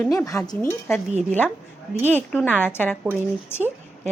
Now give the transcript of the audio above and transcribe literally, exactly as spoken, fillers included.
জন্যে ভাজিনি, তা দিয়ে দিলাম। দিয়ে একটু নাড়াচাড়া করে নিচ্ছি।